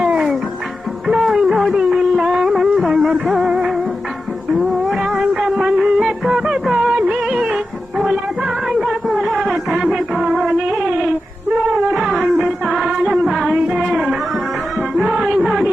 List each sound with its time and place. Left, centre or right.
0.0 s music: centre
8.8 s a sound: centre
9.4 s music: centre
10.7 s a sound: centre
11.7 s wild animals: centre
11.9 s music: centre
14.8 s music: centre
15.1 s music: centre
15.4 s a sound: centre